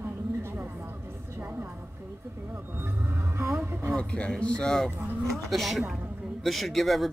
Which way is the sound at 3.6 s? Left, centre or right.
Right.